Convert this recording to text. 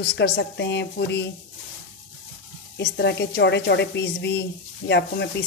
Use कर सकते हैं पूरी। इस तरह के चौड़े चौड़े पीस भी, ये आपको मैं पीस।